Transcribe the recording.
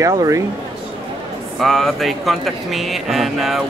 Gallery. They contact me and